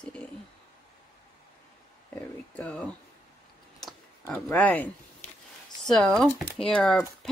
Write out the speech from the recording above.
See. There we go. All right. So here are